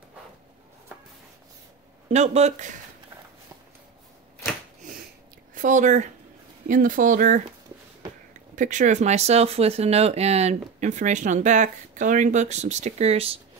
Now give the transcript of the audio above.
Notebook, folder, in the folder, picture of myself with a note and information on the back, coloring books, some stickers.